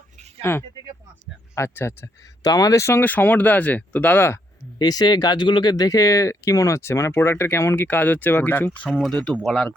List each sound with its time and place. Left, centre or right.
0.4 s speech: left
2.4 s speech: left
3.0 s speech: left
4.8 s speech: left
9.0 s speech: centre